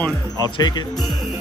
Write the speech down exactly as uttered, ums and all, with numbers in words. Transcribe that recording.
I'll take it.